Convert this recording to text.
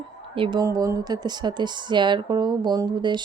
এবং বন্ধুদের সাথে শেয়ার করো। বন্ধুদের।